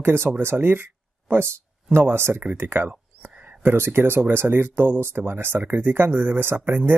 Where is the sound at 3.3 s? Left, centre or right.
Right.